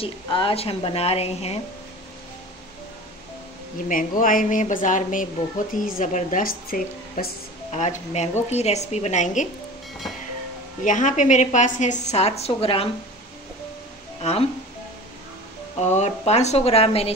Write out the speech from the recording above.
जी आज हम बना रहे हैं, ये मैंगो आए हुए हैं बाज़ार में, बहुत ही ज़बरदस्त से। बस आज मैंगो की रेसिपी बनाएंगे। यहाँ पे मेरे पास है 700 ग्राम आम और 500 ग्राम मैंने।